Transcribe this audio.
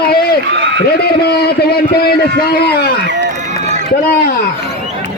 आहे. रेडर बाद, 1 पॉईंट सावा. चला.